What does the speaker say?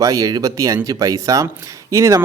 75 പൈസ. ഇനി.